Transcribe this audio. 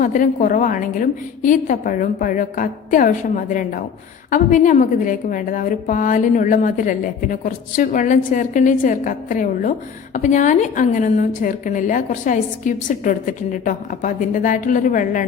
മധുരം കുറവാണെങ്കിലും ഈത്തപ്പഴവും പഴമൊക്കെ അത്യാവശ്യം മധുരം ഉണ്ടാവും. അപ്പോൾ പിന്നെ നമുക്കിതിലേക്ക് വേണ്ടത് ആ ഒരു പാലിനുള്ള മധുരമല്ലേ. പിന്നെ കുറച്ച് വെള്ളം ചേർക്കണ്ടേ ചേർക്കുക, അത്രയേ ഉള്ളൂ. അപ്പോൾ ഞാൻ അങ്ങനൊന്നും ചേർക്കണില്ല. കുറച്ച് ഐസ് ക്യൂബ്സ് ഇട്ട് കൊടുത്തിട്ടുണ്ട് കേട്ടോ. അപ്പോൾ അതിന്റെതായിട്ടുള്ളൊരു വെള്ളം.